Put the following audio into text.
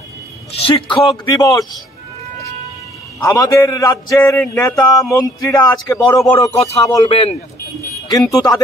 শিক্ষক দিবস। আমাদের রাজ্যের নেতা মন্ত্রীরা আজকে বড় বড় কথা বলবেন, কিন্তু তাদের